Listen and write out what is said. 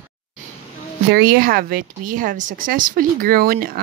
There you have it. We have successfully grown